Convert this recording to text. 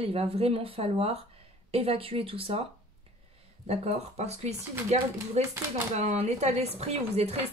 Il va vraiment falloir évacuer tout ça. D'accord? Parce que ici, vous restez dans un état d'esprit où vous êtes resté.